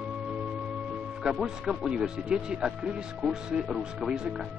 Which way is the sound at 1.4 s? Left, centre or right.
Centre.